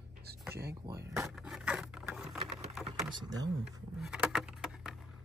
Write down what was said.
It's Jaguar. I haven't seen that one before.